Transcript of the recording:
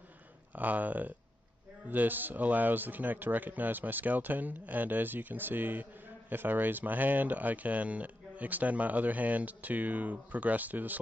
This allows the Kinect to recognize my skeleton, and as you can see, if I raise my hand, I can extend my other hand to progress through the